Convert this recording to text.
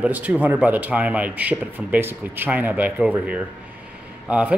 But it's 200 by the time I ship it from basically China back over here. If